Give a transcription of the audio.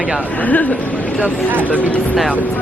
Geldi. Bakacağız, şurada bir liste yaptık.